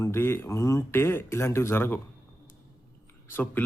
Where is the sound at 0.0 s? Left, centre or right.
Left.